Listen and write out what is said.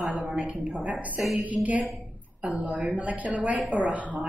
Hyaluronic in products. So you can get a low molecular weight or a high.